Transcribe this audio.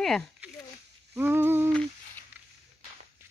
Here.